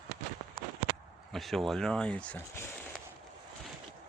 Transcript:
Ось валяється.